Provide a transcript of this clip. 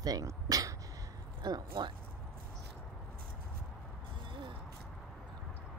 Thing. I don't want.